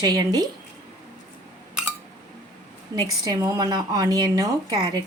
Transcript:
చేయండి. నెక్స్ట్ ఏమో మన ఆనియన్, క్యారెట్.